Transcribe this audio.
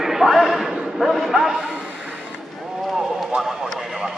ไป ตึ้งครับ โอ้ บอลโคตรใหญ่เลยวะ